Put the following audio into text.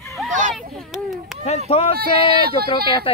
Entonces, yo creo que ya está.